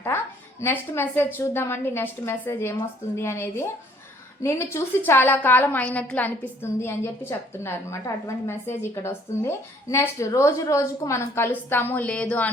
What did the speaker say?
Next message చూద్దామండి. Next message ఏమొస్తుంది అనేది, నిన్ను చూసి చాలా కాలం అయినట్లు అనిపిస్తుంది అని చెప్పి చెప్తున్నారు అనమాట. అటువంటి మెసేజ్ ఇక్కడ వస్తుంది. నెక్స్ట్ రోజు రోజుకు మనం కలుస్తామో లేదో.